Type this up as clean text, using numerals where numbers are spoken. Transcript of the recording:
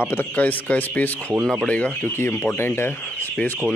पे तक का इसका स्पेस खोलना पड़ेगा क्योंकि इम्पोर्टेंट है स्पेस खोलना।